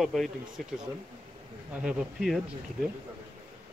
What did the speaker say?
Abiding citizen, I have appeared today.